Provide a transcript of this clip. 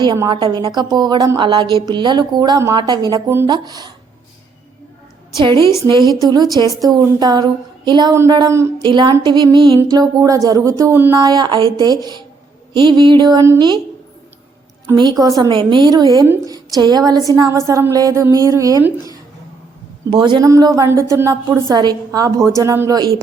మాట వినకపోవడం, అలాగే పిల్లలు కూడా మాట వినకుండా చెడి స్నేహితులు చేస్తూ ఉంటారు. ఇలా ఉండడం, ఇలాంటివి మీ ఇంట్లో కూడా జరుగుతూ ఉన్నాయా? అయితే ఈ వీడియోని మీకోసమే. మీరు ఏం చేయవలసిన అవసరం లేదు. మీరు ఏం భోజనంలో వండుతున్నప్పుడు సరే ఆ భోజనంలో ఈ